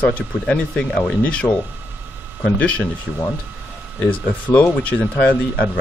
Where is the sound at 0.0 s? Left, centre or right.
Centre.